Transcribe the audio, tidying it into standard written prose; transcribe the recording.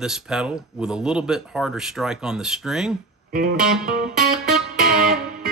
This pedal with a little bit harder strike on the string.